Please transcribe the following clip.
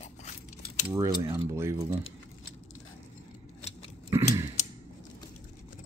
Really unbelievable.